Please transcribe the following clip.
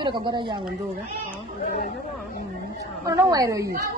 Ko goreejo an on dow ga. Kono non wayro yiide.